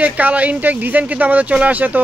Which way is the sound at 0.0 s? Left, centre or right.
Right.